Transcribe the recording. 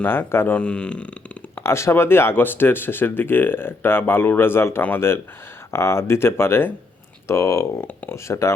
না, কারণ আশাবাদী আগস্টের শেষের দিকে একটা ভালো রেজাল্ট আমাদের দিতে পারে। তো সেটা।